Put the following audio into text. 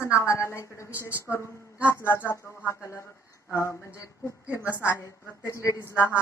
सणावाराला इकडे विशेष करून घातला जातो हा कलर, म्हणजे खूप फेमस आहे. प्रत्येक लेडीजला हा.